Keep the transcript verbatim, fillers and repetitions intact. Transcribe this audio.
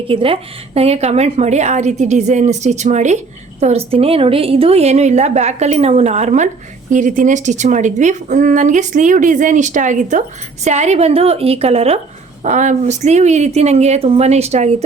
ಬೇಕಿದ್ರೆ ನನಗೆ ಕಮೆಂಟ್ ಮಾಡಿ, ಆ ರೀತಿ ಡಿಸೈನ್ ಸ್ಟಿಚ್ ಮಾಡಿ ತೋರಿಸ್ತೀನಿ. ನೋಡಿ, ಇದು ಏನೂ ಇಲ್ಲ, ಬ್ಯಾಕಲ್ಲಿ ನಾವು ನಾರ್ಮಲ್ ಈ ರೀತಿನೇ ಸ್ಟಿಚ್ ಮಾಡಿದ್ವಿ. ನನಗೆ ಸ್ಲೀವ್ ಡಿಸೈನ್ ಇಷ್ಟ ಆಗಿತ್ತು. ಸ್ಯಾರಿ ಬಂದು ಈ ಕಲರು, ಸ್ಲೀವ್ ಈ ರೀತಿ ನನಗೆ ತುಂಬಾ ಇಷ್ಟ ಆಗಿತ್ತು.